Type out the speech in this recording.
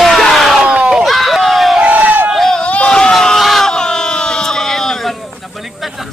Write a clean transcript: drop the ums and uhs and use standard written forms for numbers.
Nabaliktad.